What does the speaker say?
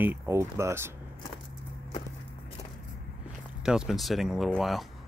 Neat old bus. Tell it's been sitting a little while.